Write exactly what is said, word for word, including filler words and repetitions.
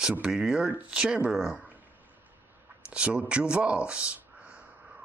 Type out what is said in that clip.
Superior chamber. So two valves.